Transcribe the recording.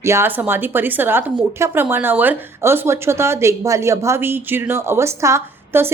या समाधी परिसरात मोठ्या प्रमाणावर अस्वच्छता, देखभाली अभावी जीर्ण अवस्था. तसेच.